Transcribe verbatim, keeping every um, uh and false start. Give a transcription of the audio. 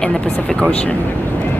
In the Pacific Ocean.